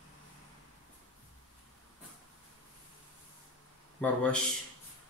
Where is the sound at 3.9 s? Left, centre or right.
Centre.